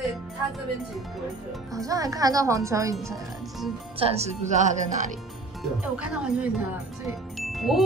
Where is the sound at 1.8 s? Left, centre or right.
Centre.